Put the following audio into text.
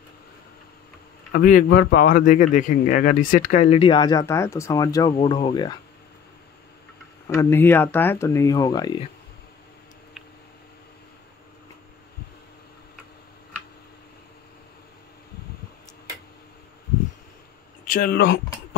अभी एक बार पावर दे के देखेंगे, अगर रीसेट का एलईडी आ जाता है तो समझ जाओ बोर्ड हो गया, अगर नहीं आता है तो नहीं होगा ये। चलो।